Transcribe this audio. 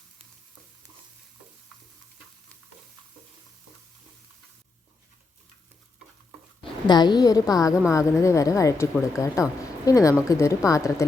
ഈ ഒരു പാകമാകുന്നത് വരെ വഴറ്റി കൊടുക്കുക കേട്ടോ. ഇനി നമുക്കിതൊരു പാത്രത്തിൽ